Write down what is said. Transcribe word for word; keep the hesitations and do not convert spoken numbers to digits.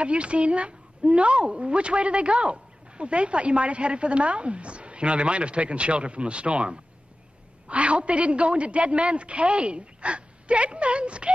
Have you seen them? No. Which way do they go? Well, they thought you might have headed for the mountains. You know, they might have taken shelter from the storm. I hope they didn't go into Dead Man's Cave. Dead Man's Cave?